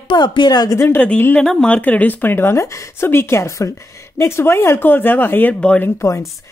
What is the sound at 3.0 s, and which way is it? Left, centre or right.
Speech, left.